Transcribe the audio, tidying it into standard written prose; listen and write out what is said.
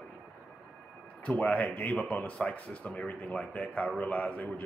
To where I had gave up on the psych system, everything like that. I realized they were just